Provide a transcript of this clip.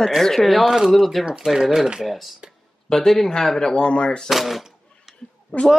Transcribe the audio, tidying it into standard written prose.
That's true. They all have a little different flavor. They're the best. But they didn't have it at Walmart, so. Whoa.